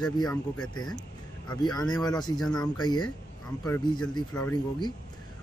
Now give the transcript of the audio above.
भी आम को कहते हैं। अभी आने वाला सीजन आम का ही है, आम पर भी जल्दी फ्लावरिंग होगी।